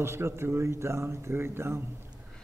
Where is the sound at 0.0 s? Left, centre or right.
Right.